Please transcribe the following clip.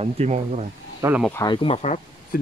Chi môn các bạn. Đó là một hệ của ma pháp.